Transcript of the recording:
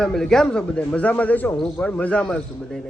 Family, કેમ છો બધા? મજામાં જશો? હું પણ મજામાં છું. બધાને.